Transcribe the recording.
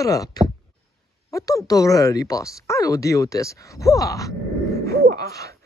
Up. Don't worry, boss. I will deal with this. Hua! Hua!